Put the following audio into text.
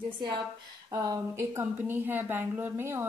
जैसे आप एक कंपनी है बैंगलोर में।